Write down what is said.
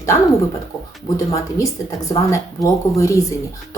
В даному випадку буде мати місце так зване блокове різання.